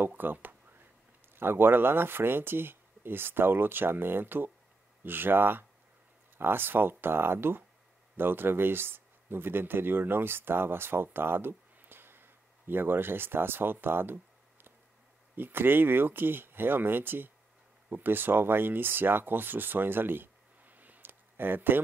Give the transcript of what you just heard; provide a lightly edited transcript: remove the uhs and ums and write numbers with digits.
O campo. Agora lá na frente está o loteamento já asfaltado. Da outra vez, no vídeo anterior, não estava asfaltado. E agora já está asfaltado. E creio eu que realmente o pessoal vai iniciar construções ali. Tem